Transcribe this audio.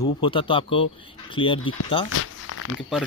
धूप होता तो आपको क्लियर दिखता इनके पर।